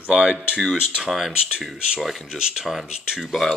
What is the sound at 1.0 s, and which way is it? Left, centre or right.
Speech, centre.